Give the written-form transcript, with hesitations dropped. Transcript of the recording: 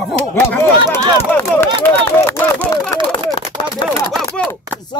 Bravo, bravo, bravo, bravo, bravo, bravo.